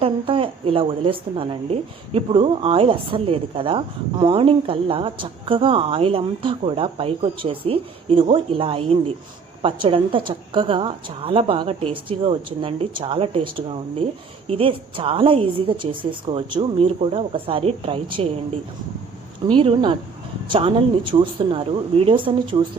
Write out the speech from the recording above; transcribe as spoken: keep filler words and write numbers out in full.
అంతా ఇలా వదిలేస్తున్నానండి. ఇప్పుడు ఆయిల్ అస్సలు లేదు కదా, మార్నింగ్ కల్లా చక్కగా ఆయిల్ అంతా కూడా పైకి వచ్చేసి ఇదిగో ఇలా అయింది. పచ్చడంతా చక్కగా చాలా బాగా టేస్టీగా వచ్చిందండి. చాలా టేస్ట్గా ఉంది. ఇదే చాలా ఈజీగా చేసేసుకోవచ్చు. మీరు కూడా ఒకసారి ట్రై చేయండి. మీరు నా ఛానల్ని చూస్తున్నారు, వీడియోస్ అన్ని చూస్తున్నారు.